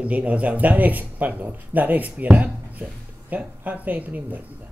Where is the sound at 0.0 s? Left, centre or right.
Centre.